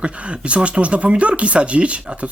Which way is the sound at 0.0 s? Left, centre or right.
Right.